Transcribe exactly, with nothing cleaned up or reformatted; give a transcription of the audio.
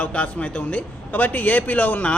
అవకాశం అయితే ఉంది. కాబట్టి ఏపీలో ఉన్న.